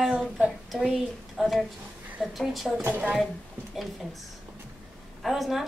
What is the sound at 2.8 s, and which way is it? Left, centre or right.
Speech, right.